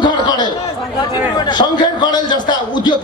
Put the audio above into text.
शङ्कर कडेल जस्ता उद्योग।